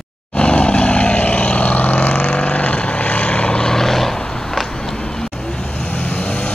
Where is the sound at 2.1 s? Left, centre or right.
Left; by 5.2 s centre.